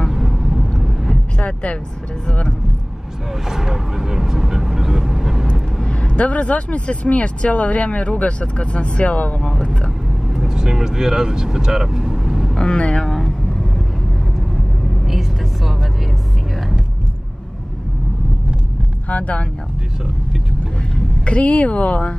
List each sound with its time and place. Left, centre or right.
0.1 s vehicle: centre
1.4 s speech: left
3.4 s vehicle: centre
5.9 s speech: left
10.3 s speech: centre
12.5 s speech: left
13.0 s vehicle: centre
15.0 s vehicle: centre
19.0 s speech: left
21.3 s speech: left